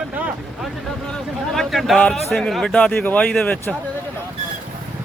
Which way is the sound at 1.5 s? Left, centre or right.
Centre.